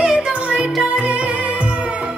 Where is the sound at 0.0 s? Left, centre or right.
Right.